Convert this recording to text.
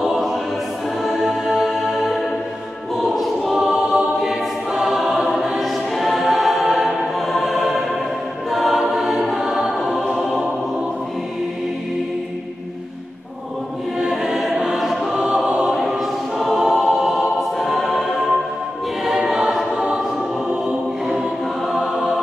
Boży Syn, Bóg człowiek spadny święty, dany na okup win. O nie masz go już w szopce, nie masz go w żłóbku.